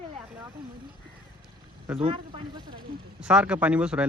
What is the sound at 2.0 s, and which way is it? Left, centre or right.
Speech, centre.